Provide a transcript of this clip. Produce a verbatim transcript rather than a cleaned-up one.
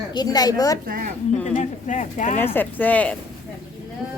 กินได้เบิด แซ่บ แซ่บจ้า เป็นแซ่บแซ่บ กินเลย